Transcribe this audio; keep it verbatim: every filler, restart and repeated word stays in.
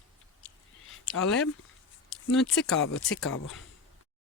Але, ну, цікаво, цікаво.